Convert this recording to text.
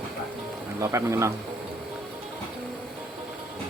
รอแป๊บนึงเนาะ